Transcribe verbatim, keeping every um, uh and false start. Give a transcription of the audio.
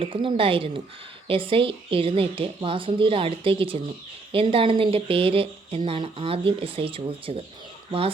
എടുക്കുന്നുണ്ടായിരുന്നു. S I എഴുന്നേറ്റ് വാസന്തിയുടെ അടുത്തേക്ക് ചെന്നു. "എന്താണ് നിന്റെ പേര്? " എന്നാണ് ആദ്യം എസ് I ചോദിച്ചത്.